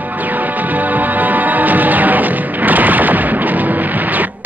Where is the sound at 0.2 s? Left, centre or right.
Right.